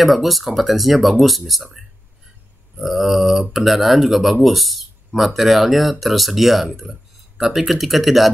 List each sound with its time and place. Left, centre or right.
0.0 s speech: centre